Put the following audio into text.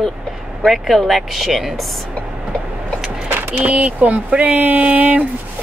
Recollections. Y compré.